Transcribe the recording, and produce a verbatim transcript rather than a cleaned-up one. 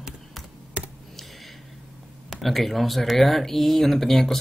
Ok, lo vamos a agregar y una pequeña cosa.